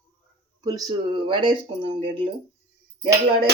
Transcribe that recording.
పులుసు వడేసుకుందాం. గడ్డలు.